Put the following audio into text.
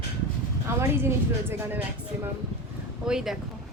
আমারই জিনিস রয়েছে এখানে ম্যাক্সিমাম। ওই দেখো।